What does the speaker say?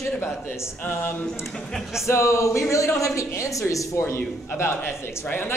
Shit about this. So we really don't have any answers for you about ethics, right? I'm not